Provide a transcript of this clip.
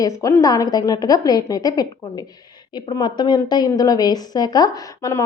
చేసుకొని దానికి తగినట్టుగా ప్లేట్ని అయితే పెట్టుకోండి. ఇప్పుడు మొత్తం ఎంత ఇందులో వేసాక మనం.